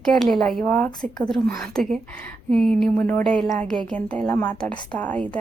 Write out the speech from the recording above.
ಇರಲಿಲ್ಲ, ಇವಾಗ ಸಿಕ್ಕಿದ್ರು ಮಾತಿಗೆ, ನಿಮ್ಮ ನೋಡೇ ಇಲ್ಲ ಹಾಗೆ ಹೇಗೆ ಅಂತ ಎಲ್ಲ ಮಾತಾಡಿಸ್ತಾ ಇದ್ದಾರೆ.